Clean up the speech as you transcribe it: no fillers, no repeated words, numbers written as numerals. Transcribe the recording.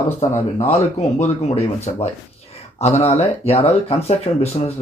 லாபஸ்தானாதிபதி 4க்கும் 9க்கும் உடையவன் செவ்வாய். அதனால் யாராவது கன்ஸ்ட்ரக்ஷன் பிஸ்னஸ்.